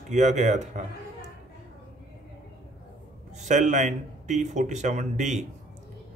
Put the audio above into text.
किया गया था। Cell line T47D।